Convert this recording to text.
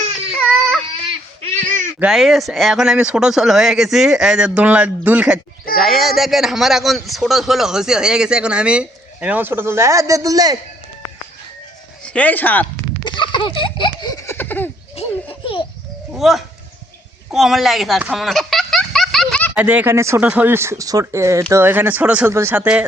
Guys, এখন আমি ছোট ছোল হয়ে গেছি, এই যে দোলনা দুল খাচ্ছি। গাইস দেখেন, আমার এখন ছোট ছোল হয়ে গেছে। এখন আমি এখন ছোট ছোল দে দুল দে, সেই স্বাদ। ও কম লাগে আর খাবো না। এই যে এখানে ছোট ছোল, তো এখানে ছোট ছোলের সাথে।